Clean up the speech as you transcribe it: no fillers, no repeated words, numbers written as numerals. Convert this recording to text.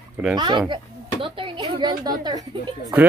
Grandson. Daughter niya, granddaughter.